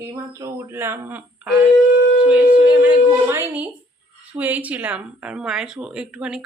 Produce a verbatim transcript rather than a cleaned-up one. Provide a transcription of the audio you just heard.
এইমাত্র উঠলাম, আর শুয়ে শুয়ে মানে ঘুমাইনি, শুয়েই ছিলাম। আর মায়ের একটুখানি।